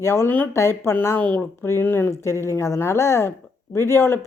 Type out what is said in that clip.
எவ்வளோன்னு டைப் பண்ணால் உங்களுக்கு புரியும்னு எனக்கு தெரியலைங்க. அதனால் வீடியோவில்.